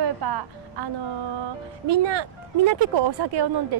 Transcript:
えばみんな結構お酒を飲んで。